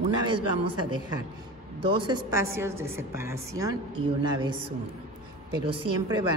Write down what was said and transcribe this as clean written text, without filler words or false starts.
Una vez vamos a dejar dos espacios de separación y una vez uno, pero siempre van